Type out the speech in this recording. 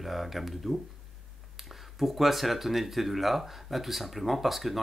La gamme de Do. Pourquoi c'est la tonalité de La? Tout simplement parce que dans